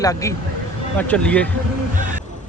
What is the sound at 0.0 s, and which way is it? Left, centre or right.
Speech, centre.